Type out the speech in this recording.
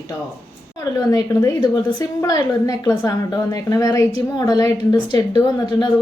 കേട്ടോ. മോഡൽ വന്നേക്കുന്നത് ഇതുപോലത്തെ സിമ്പിൾ ആയിട്ടുള്ള ഒരു നെക്ലസ് ആണ് കേട്ടോ വന്നേക്കണത്. വെറൈറ്റി മോഡലായിട്ടുണ്ട്. സ്റ്റഡ് വന്നിട്ടുണ്ട്.